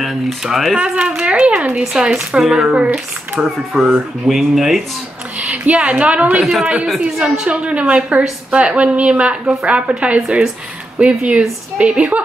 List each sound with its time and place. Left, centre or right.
0.0 s speech: centre
0.9 s a woman's voice: centre
2.4 s speech: centre
2.7 s a woman's voice: right
3.3 s speech: centre
5.4 s a woman's voice: right
7.2 s speech: centre
7.6 s a woman's voice: right